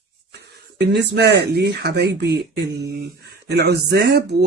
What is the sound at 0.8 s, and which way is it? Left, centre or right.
Speech, right.